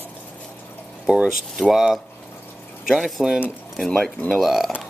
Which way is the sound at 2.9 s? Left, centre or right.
Centre.